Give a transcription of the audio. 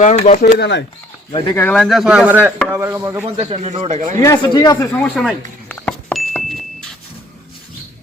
অসুবিধা নাই ভাই, ঠিক আছে, যা 6 বারে 6 বারে 50 টাকা। ঠিক আছে, ঠিক আছে, সমস্যা নাই।